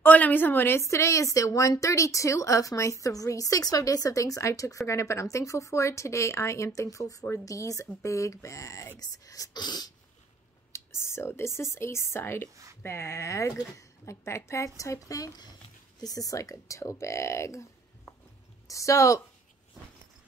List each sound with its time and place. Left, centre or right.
0.0 s a woman's voice: left
11.0 s a woman's voice: left
18.7 s a woman's voice: left